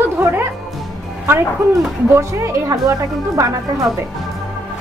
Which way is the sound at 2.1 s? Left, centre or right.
Right.